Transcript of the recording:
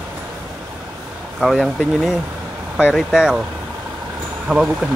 Kalau yang pink ini Fairy Tail. Apa bukan?